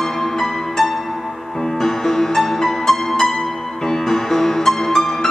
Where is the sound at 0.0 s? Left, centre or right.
Centre.